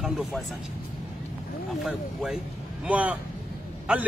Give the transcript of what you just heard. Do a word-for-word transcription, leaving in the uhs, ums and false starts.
Dɔ fɔ a ye sa cɛ. A fɔ a ye ouais, moi.